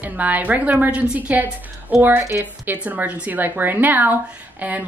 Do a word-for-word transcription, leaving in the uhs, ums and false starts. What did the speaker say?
In my regular emergency kit, or if it's an emergency like we're in now and